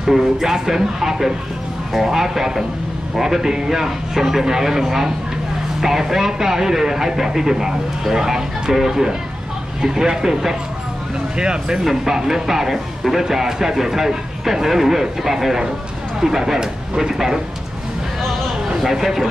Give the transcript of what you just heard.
有鸭胗、鸭肠，哦，啊大肠，哦，啊，阁甜仔，上重要的两项，豆干佮彼个海带已经来，五项做起来，一克80，两克免200，免150，有欲食下酒菜，综合卤味100块钱，100块来，过100咯，来收钱。